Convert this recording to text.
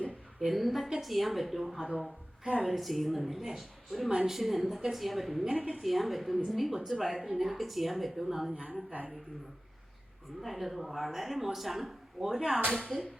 എന്തൊക്കെ ചെയ്യാൻ പറ്റുമോ അതൊക്കെ അവർ ചെയ്യുന്നുണ്ടല്ലേ. ഒരു മനുഷ്യന് എന്തൊക്കെ ചെയ്യാൻ പറ്റും, ഇങ്ങനെയൊക്കെ ചെയ്യാൻ പറ്റും, ഇത്രയും കൊച്ചു പ്രായത്തിൽ ഇങ്ങനെയൊക്കെ ചെയ്യാൻ പറ്റുമെന്നാണ് ഞാനൊക്കെ ആലോചിക്കുന്നത്. എന്തായാലും അത് വളരെ മോശമാണ്. ഒരാൾക്ക്.